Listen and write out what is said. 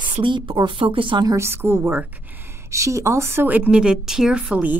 Sleep or focus on her schoolwork. She also admitted tearfully